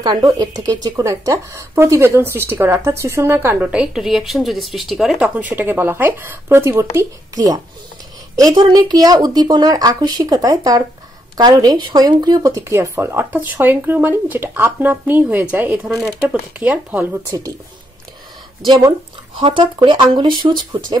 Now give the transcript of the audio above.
কাণ্ড এর থেকে যে কোনো একটা প্রতিবেদন সৃষ্টি করে, অর্থাৎ সুষুম্না কাণ্ডটা একটু রিয়াকশন যদি সৃষ্টি করে তখন সেটাকে বলা হয় প্রতিবর্তী ক্রিয়া। এই ধরনের ক্রিয়া উদ্দীপনার আকস্মিকতায় তার কারণে স্বয়ংক্রিয় প্রতিক্রিয়ার ফল, অর্থাৎ স্বয়ংক্রিয় মানে যেটা আপনা আপনি হয়ে যায়, এ ধরনের একটা প্রতিক্রিয়ার ফল হচ্ছে এটি। যেমন হঠাৎ করে আঙ্গুলে সূচ ফুটলে।